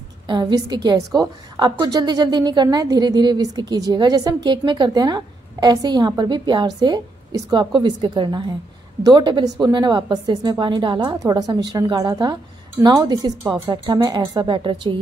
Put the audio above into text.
विस्क किया इसको। आपको जल्दी जल्दी नहीं करना है, धीरे धीरे विस्क कीजिएगा, जैसे हम केक में करते हैं ना, ऐसे यहाँ पर भी प्यार से इसको आपको विस्क करना है। 2 टेबल स्पून मैंने वापस से इसमें पानी डाला, थोड़ा सा मिश्रण गाढ़ा था। Now this is perfect, हमें ऐसा बैटर चाहिए।